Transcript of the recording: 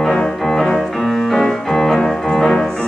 (no speech)